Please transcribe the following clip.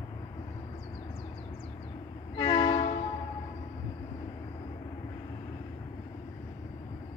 (no speech)